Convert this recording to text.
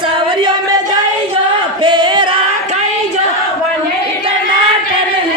सावरिया में जाई जो फेरा खाई जो। टनाटन।